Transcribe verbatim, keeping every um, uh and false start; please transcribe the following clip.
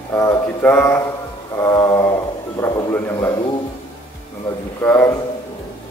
Uh, kita uh, beberapa bulan yang lalu mengajukan.